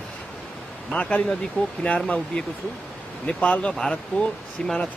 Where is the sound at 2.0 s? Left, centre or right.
Centre.